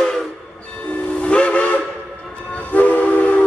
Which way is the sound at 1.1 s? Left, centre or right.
Left.